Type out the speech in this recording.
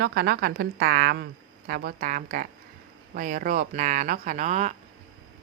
เนาะค่ะเนาะ คันเพิ่นตาม ถ้าบ่ตามก็ไว้รอบหน้าเนาะค่ะเนาะ